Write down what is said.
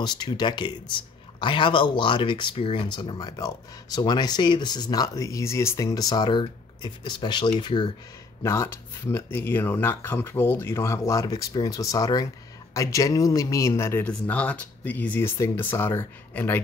Almost 2 decades. I have a lot of experience under my belt. So when I say this is not the easiest thing to solder, especially if you're not, not comfortable, you don't have a lot of experience with soldering, I genuinely mean that it is not the easiest thing to solder, and I